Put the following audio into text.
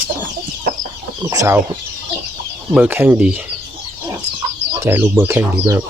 ลูกสาว เบอร์แข้งดี ใจลูกเบอร์แข้งดีมาก